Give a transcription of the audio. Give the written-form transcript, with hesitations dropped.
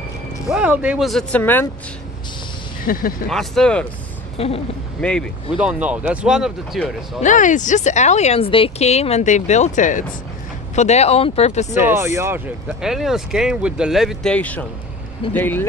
Well, they was a cement masters. Maybe. We don't know. That's one of the theories. No, it's just aliens. They came and they built it for their own purposes. No, Jožek, the aliens came with the levitation. They